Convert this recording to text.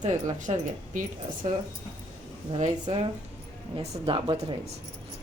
तर लक्षात घ्या, पीठ असं धरायचं आणि असं दाबत राहायचं.